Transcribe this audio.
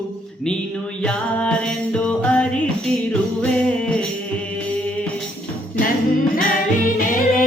ನೀನು ಯಾರೆಂದು ಅರಿತಿರುವೆ. ನನ್ನಲ್ಲಿ.